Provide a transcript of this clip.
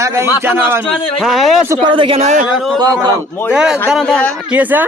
হ্যাঁ, চুপ করো দেখে না। দাঁড়ান দাঁড়ান, কি আছে?